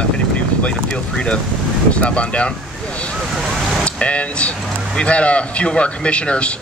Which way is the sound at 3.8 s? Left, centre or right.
Left.